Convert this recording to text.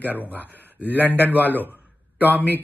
करूंगा। लंदन वालों, टॉमी।